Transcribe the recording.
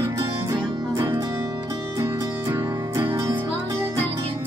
Grandpa. Let's wander back in.